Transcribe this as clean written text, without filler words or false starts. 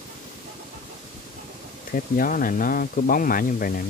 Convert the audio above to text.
Thép gió này nó cứ bóng mãi như vậy này.